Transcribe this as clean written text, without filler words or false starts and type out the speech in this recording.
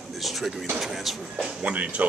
is triggering the transfer. When did you tell